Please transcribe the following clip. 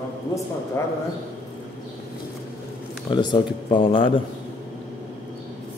Duas pancadas, né? Olha só que paulada.